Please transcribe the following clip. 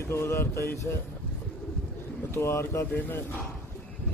2023 है, इतवार का दिन है।